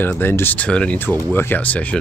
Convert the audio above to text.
And then just turn it into a workout session.